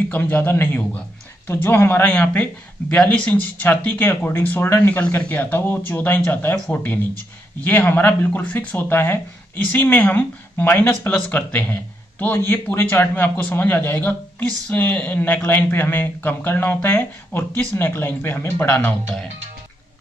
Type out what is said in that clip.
कम ज़्यादा नहीं होगा। तो जो हमारा यहाँ पे 42 इंच छाती के अकॉर्डिंग शोल्डर निकल करके आता है वो 14 इंच आता है, 14 इंच, ये हमारा बिल्कुल फिक्स होता है। इसी में हम माइनस प्लस करते हैं। तो ये पूरे चार्ट में आपको समझ आ जाएगा किस नेकलाइन पे हमें कम करना होता है और किस नेकलाइन पे हमें बढ़ाना होता है।